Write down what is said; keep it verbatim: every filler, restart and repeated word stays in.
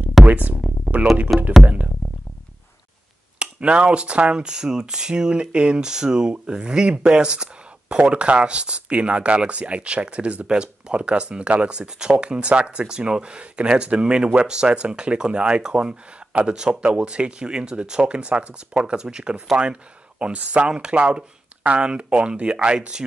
Great, bloody good defender. Now it's time to tune into the best podcast in our galaxy. I checked. It is the best podcast in the galaxy. It's Talking Tactics. You know, you can head to the main websites and click on the icon at the top that will take you into the Talking Tactics podcast, which you can find on SoundCloud and on the iTunes.